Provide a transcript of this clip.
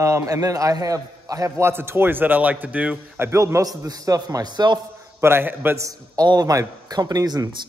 And then I have lots of toys that I like to do. I build most of this stuff myself, but all of my companies and